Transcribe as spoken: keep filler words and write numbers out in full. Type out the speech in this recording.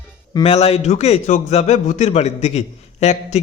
মেলায় ঢুকেই চোখ যাবে ভূতের বাড়ির দিকে। একটি।